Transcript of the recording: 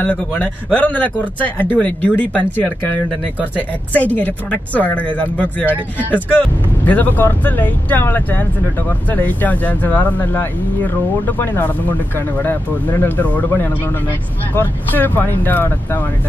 ഒക്കെ പോണേ. വേറെ ഒന്നല്ല, കുറച്ച് അടിപൊളി ഡ്യൂട്ടി പഞ്ച് കിടക്കായതുകൊണ്ട് തന്നെ കുറച്ച് എക്സൈറ്റിംഗ് ആയിട്ട് പ്രൊഡക്ട്സ് വാങ്ങണം ഗൈസ്, അൺബോക്സ് ചെയ്യാൻ വേണ്ടി. Let's go. Guys, അപ്പൊ കുറച്ച് ലേറ്റ് ആവാനുള്ള ചാൻസ് ഉണ്ട് കേട്ടോ, കുറച്ച് ലേറ്റ് ആവാൻ ചാൻസ്. വേറെ ഒന്നല്ല, ഈ റോഡ് പണി നടന്നുകൊണ്ടിരിക്കുകയാണ് ഇവിടെ. അപ്പൊ ഒന്ന് രണ്ട് സ്ഥലത്ത് റോഡ് പണി നടന്നുകൊണ്ട് തന്നെ കുറച്ച് പണി ഉണ്ട് അവിടെ എത്താൻ വേണ്ടിയിട്ട്.